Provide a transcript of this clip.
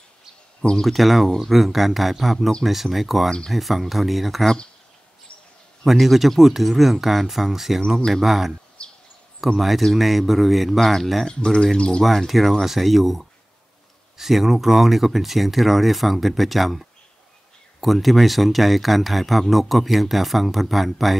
ผมก็จะเล่าเรื่องการถ่ายภาพนกในสมัยก่อนให้ฟังเท่านี้นะครับ วันนี้ก็จะพูดถึงเรื่องการฟังเสียงนกในบ้าน ก็หมายถึงในบริเวณบ้านและบริเวณหมู่บ้านที่เราอาศัยอยู่ เสียงนกร้องนี่ก็เป็นเสียงที่เราได้ฟังเป็นประจำ คนที่ไม่สนใจการถ่ายภาพนกก็เพียงแต่ฟังผ่านๆไป